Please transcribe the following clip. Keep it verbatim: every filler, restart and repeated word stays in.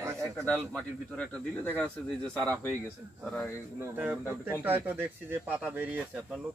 একটা ডাল মাটির ভিতরে একটা দিলে দেখা যাচ্ছে যে যে চারা হয়ে গেছে, চারা এগুলো প্রত্যেকটাই তো দেখছি যে পাতা বেরিয়েছে আপনার।